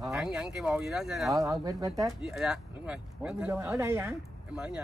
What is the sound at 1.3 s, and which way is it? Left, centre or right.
Speech, centre.